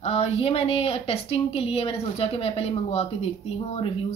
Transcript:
ये मैंने टेस्टिंग के लिए मैंने सोचा कि मैं पहले मंगवा के देखती हूँ और रिव्यूज़।